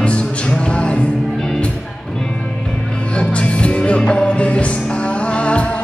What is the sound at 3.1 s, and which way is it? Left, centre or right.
Music, left.